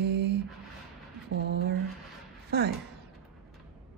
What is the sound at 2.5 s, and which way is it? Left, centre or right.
Speech, right.